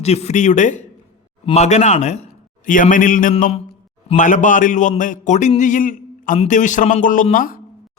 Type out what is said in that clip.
ജിഫ്രിയുടെ മകനാണ് യമനിൽ നിന്നും മലബാറിൽ വന്ന് കൊടിഞ്ഞിയിൽ അന്ത്യവിശ്രമം കൊള്ളുന്ന.